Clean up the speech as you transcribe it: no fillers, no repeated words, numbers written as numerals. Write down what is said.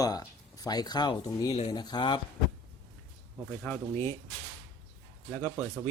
ไฟเข้าตรงนี้เลยนะครับ ขั้วไฟเข้าตรงนี้ แล้วก็เปิดสวิตช์